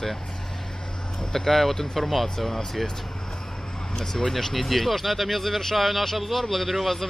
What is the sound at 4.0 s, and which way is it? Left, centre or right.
Speech, centre.